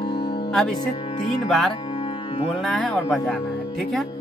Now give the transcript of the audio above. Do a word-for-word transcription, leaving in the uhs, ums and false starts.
अब इसे तीन बार बोलना है और बजाना है, ठीक है।